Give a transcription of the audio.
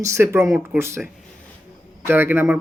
সে promote করছে, যারা কিনা আমার।